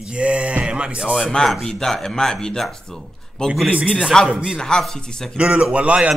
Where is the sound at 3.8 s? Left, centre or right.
Centre.